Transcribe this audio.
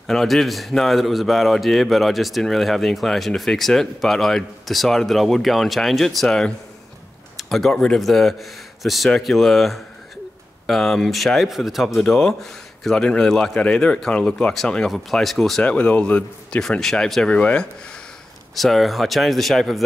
And I did know that it was a bad idea, but I just didn't really have the inclination to fix it. But I decided that I would go and change it. So I got rid of the circular shape for the top of the door, because I didn't really like that either. It kind of looked like something off a Playskool set with all the different shapes everywhere. So I changed the shape of